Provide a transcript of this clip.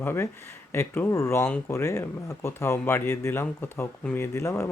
একটু রং করে কোথাও বাড়িয়ে দিলাম, কোথাও কমিয়ে দিলাম।